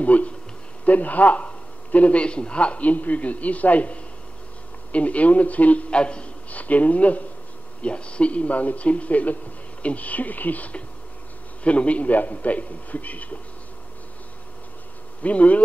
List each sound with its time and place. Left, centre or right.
0.0 s a man's voice: left
15.2 s a man's voice: left